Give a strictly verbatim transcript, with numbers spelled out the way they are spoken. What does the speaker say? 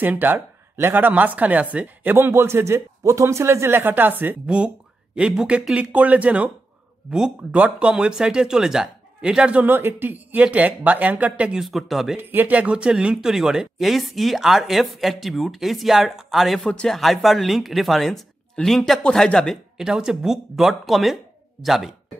Centre, লেখাটা মাঝখানে আছে এবং বলছে যে প্রথম সেলের যে লেখাটা আছে বুক, এই বুকে ক্লিক করলে যেন বুক ডট কম ওয়েবসাইটে চলে যায়। এটার জন্য একটি এ ট্যাগ বা anchor tag use করতে হবে। এ ট্যাগ হচ্ছে লিঙ্ক তৈরি করে। H E R F attribute, H E R R F হচ্ছে hyper link reference. লিঙ্কটা কোথায় যাবে? এটা হচ্ছে বুক ডট কমে যাবে।